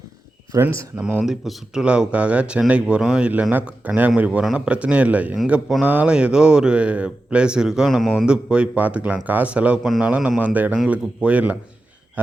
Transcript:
Friends, நம்ம வந்து இப்போ சுற்றுலாவுக்காக சென்னைக்கு போகிறோம், இல்லைன்னா கன்னியாகுமரி போகிறோன்னா பிரச்சனையே இல்லை. எங்கே போனாலும் ஏதோ ஒரு பிளேஸ் இருக்கும், நம்ம வந்து போய் பார்த்துக்கலாம். காசு செலவு பண்ணாலும் நம்ம அந்த இடங்களுக்கு போயிடலாம்.